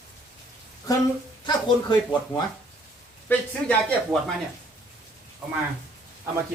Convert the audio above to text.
ถ้าคนเคยปวดหัว ไปซื้อยาแก้ปวดมาเนี่ย เอามากิน